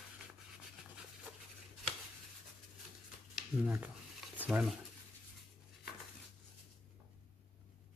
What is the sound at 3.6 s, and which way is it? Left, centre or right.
Speech, centre.